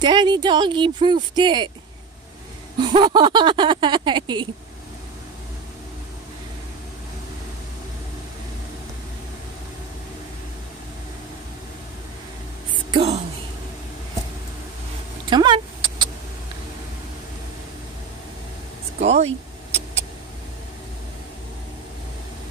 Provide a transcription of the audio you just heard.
Daddy doggy proofed it. Why? Scully. Come on. Scully.